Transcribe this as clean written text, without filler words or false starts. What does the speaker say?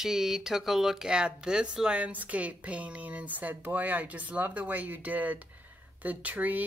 She took a look at this landscape painting and said, boy, I just love the way you did the tree.